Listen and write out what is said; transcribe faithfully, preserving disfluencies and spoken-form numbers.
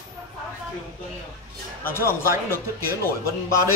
Đằng trước bằng rãnh được thiết kế nổi vân ba D.